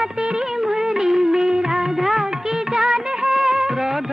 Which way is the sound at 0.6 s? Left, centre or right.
Centre.